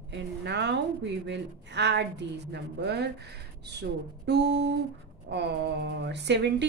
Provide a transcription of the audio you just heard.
And now we will add these number. So 2 और 17।